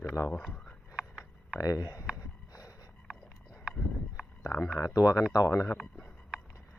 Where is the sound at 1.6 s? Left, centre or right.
Left.